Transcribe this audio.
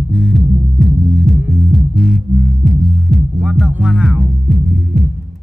Hoạt động hoàn hảo.